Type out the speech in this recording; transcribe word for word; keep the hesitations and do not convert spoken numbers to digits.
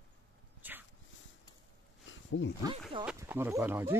Ciao. Oh, not a bad idea.